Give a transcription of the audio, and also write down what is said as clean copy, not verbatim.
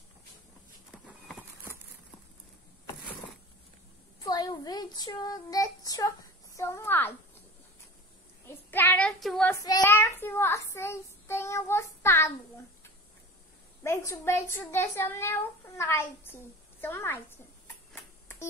Foi o vídeo, deixa seu like. Espero que vocês tenham gostado. Beijo, beijo, deixa meu like. Seu like.